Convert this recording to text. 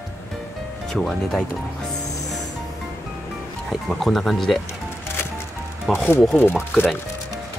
今日は寝たいと思います。はい、まあ、こんな感じで、まあ、ほぼほぼ真っ暗に。